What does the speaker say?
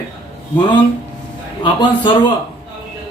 म्हणून आपण सर्व.